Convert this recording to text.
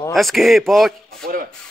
Hezky, pojď. A půjdeme.